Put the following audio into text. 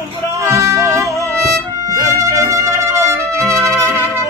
Brazos del que esté contigo.